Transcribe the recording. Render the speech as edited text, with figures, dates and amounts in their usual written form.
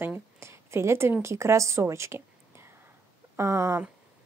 Они, фиолетовенькие кроссовочки.